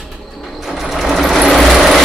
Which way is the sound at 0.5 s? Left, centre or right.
Centre.